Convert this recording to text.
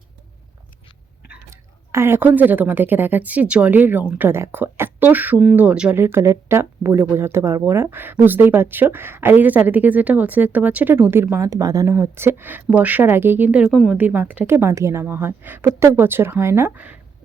আর এখন যেটা তোমাদেরকে দেখাচ্ছি, জলের রংটা দেখো, এত সুন্দর জলের কালারটা বলে বোঝাতে পারবো না, বুঝতেই পারছো। আর এই যে চারিদিকে যেটা হচ্ছে দেখতে পাচ্ছ, এটা নদীর বাঁধ বাঁধানো হচ্ছে। বর্ষার আগেই কিন্তু এরকম নদীর বাঁধটাকে বাঁধিয়ে নেওয়া হয়, প্রত্যেক বছর হয় না।